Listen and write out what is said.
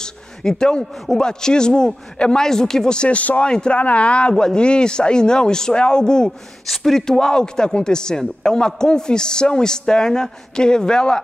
Então, o batismo é mais do que você só entrar na água ali e sair, não. Isso é algo espiritual que está acontecendo. É uma confissão externa que revela